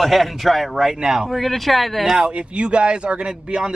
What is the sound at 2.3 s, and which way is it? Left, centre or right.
Speech, right.